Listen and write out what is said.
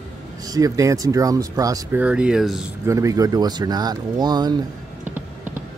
See if Dancing Drums Prosperity is going to be good to us or not. 1,